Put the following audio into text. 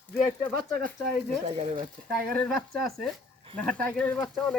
দু একটা বাচ্চা কাচ্চা, এই যে টাইগারের বাচ্চা আছে না, টাইগারের বাচ্চা অনেক।